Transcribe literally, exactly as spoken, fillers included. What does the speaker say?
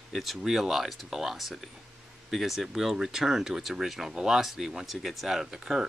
its realized velocity, because it will return to its original velocity once it gets out of the curve.